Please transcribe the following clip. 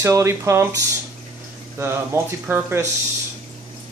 Utility pumps, the multi-purpose.